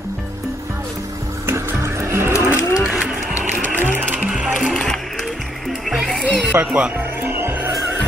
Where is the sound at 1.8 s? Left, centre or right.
Right.